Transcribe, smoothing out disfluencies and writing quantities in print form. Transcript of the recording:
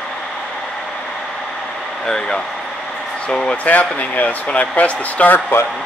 There you go. So what's happening is when I press the start button,